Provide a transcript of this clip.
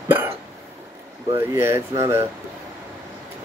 But yeah, it's not a.